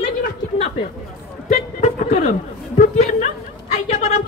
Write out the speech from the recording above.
La ñuy wax kidnappé, tëj buntu këram, du génn, ay jabaram.